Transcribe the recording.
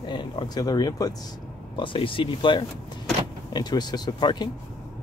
And auxiliary inputs, plus a CD player, and to assist with parking.